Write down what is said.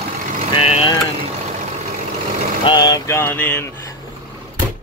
And I've gone in.